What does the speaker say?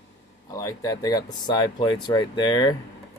I like that they got the side plates right there.